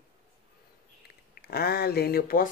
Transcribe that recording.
Ah, Lene, eu posso